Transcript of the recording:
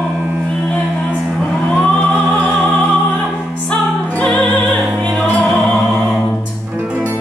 Let us hold some heavy note.